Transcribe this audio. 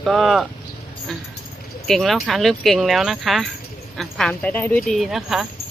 ก็ เก่งแล้วค่ะ เริ่มเก่งแล้วนะคะ ผ่านไปได้ด้วยดีนะคะ